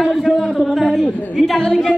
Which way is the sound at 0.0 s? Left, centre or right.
Centre.